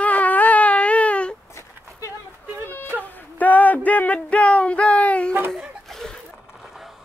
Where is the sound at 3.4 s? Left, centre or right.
Left.